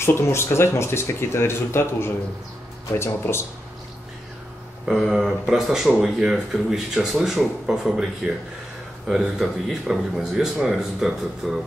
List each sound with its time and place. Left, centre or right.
0.0 s speech: left
4.8 s speech: centre